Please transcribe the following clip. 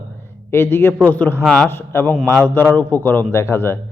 এইদিকে প্রচুর হাঁস এবং মাছ ধরার উপকরণ দেখা যায়।